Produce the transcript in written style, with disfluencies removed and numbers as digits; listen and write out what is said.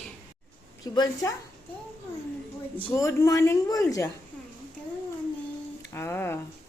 কি বলছো? Good morning বলছো? ও।